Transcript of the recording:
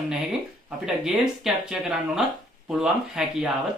එකකින් අපිට games capture කරන්න උනත් පුළුවන් හැකියාව.